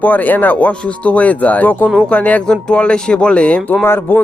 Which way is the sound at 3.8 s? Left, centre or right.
Left.